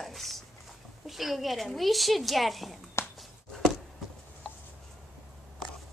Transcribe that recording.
We should go get him. We should get him.